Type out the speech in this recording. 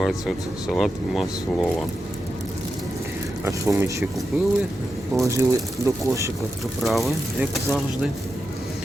От салат маслова. А що ми ще купили? Положили до кошика приправи, як завжди.